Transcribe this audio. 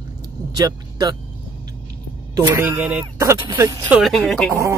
जब तक तोड़ेंगे नहीं तब तक छोड़ेंगे नहीं।